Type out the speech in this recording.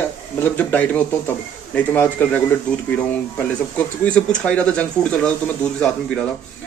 मतलब जब डाइट में होता हूँ तब, नहीं तो मैं आजकल रेगुलर दूध पी रहा हूँ। पहले सब कुछ खा ही रहा था, जंक फूड चल रहा था तो मैं दूध भी साथ में पी रहा था।